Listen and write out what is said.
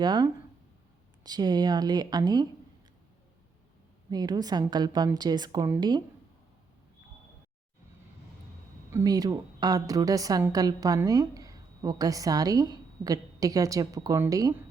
చేయాలి అని మీరు సంకల్పం చేసుకోండి. మీరు ఆ దృఢ సంకల్పాన్ని ఒకసారి గట్టిగా చెప్పుకోండి.